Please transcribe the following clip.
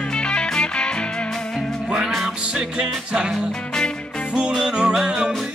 When I'm sick and tired, fooling around with